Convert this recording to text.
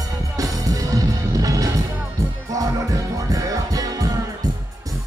Follow them for them.